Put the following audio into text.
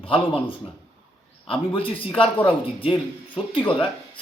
ভালো মানুষ না। আমি বলছি স্বীকার করা উচিত যে সত্যি কথা।